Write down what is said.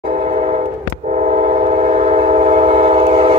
(no speech)